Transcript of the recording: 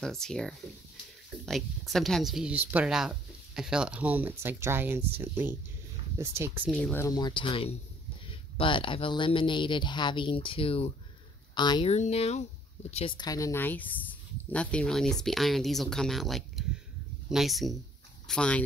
Those here. Like sometimes if you just put it out, I feel at home, it's like dry instantly. This takes me a little more time. But I've eliminated having to iron now, which is kind of nice. Nothing really needs to be ironed. These will come out like nice and fine.